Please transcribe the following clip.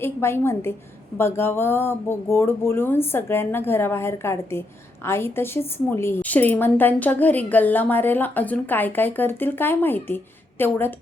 एक बाई म्हणते, बघावं, गोड बोलून सगळ्यांना घराबाहेर काढते. आई तशीच मुली. श्रीमंतांच्या घरी गल्ला मारायला अजून काय काय करतील काय माहिती. तेवढ्यात.